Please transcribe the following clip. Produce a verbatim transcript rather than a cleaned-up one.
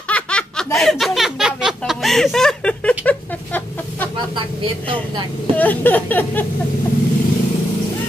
Dai jolim da beto menis. Batak beto daki.